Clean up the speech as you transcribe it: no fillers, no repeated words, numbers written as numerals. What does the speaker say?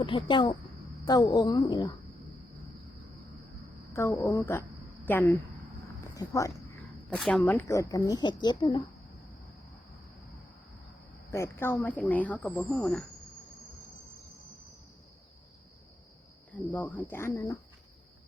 ทธเจ้าเก้าองค์นี่เหรอ เก้าองค์กับจันทร์ เฉพาะประจ๋ำวันเกิดก็มีแค่เจ็ดนะเนาะ แปดเก้ามาจากไหนเฮาก็บ่ฮู้นะ ต้านบอกเฮาจะอั้นนะเนาะ